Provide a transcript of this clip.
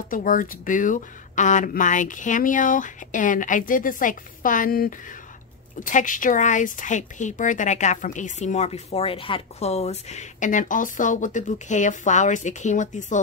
The words boo on my Cameo, and I did this like fun texturized type paper that I got from AC Moore before it had closed. And then also with the bouquet of flowers, it came with these little